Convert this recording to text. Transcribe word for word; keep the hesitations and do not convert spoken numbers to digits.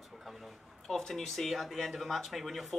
Coming on. Often you see at the end of a match, maybe when you're four.